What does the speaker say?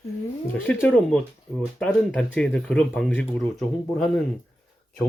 그러니까 실제로 뭐 다른 단체에들 그런 방식으로 좀 홍보를 하는.